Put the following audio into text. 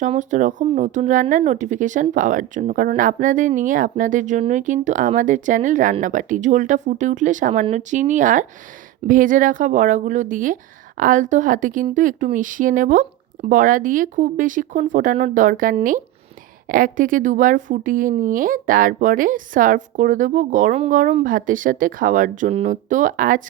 সমস্ত রকম নতুন রান্নার নোটিফিকেশান পাওয়ার জন্য, কারণ আপনাদের নিয়ে আপনাদের জন্যই কিন্তু আমাদের চ্যানেল রান্নাবাটি। ঝোলটা ফুটে উঠলে সামান্য চিনি আর ভেজে রাখা বড়াগুলো দিয়ে আলতো হাতে কিন্তু একটু মিশিয়ে নেব। বড়া দিয়ে খুব বেশিক্ষণ ফোটানোর দরকার নেই, 1 থেকে 2 বার ফুটিয়ে নিয়ে তারপরে সার্ভ করে দেবো গরম গরম ভাতের সাথে খাওয়ার জন্য। তো আজ।